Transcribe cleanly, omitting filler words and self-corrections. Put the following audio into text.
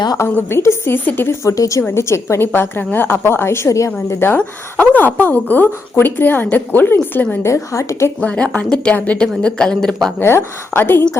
அவங்க வீட்டு சிசிடிவி ஃபுட்டேஜை வந்து செக் பண்ணி பார்க்குறாங்க. அப்போ ஐஸ்வர்யா வந்து தான் அவங்க அப்பாவுக்கு குடிக்கிற அந்த கூல்ட்ரிங்க்ஸில் வந்து ஹார்ட் அட்டாக் வர அந்த டேப்லெட்டை வந்து கலந்துருப்பாங்க. அதையும்.